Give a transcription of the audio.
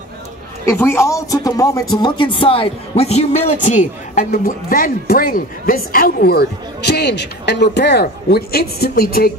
If we all took a moment to look inside with humility and then bring this outward, change and repair would instantly take.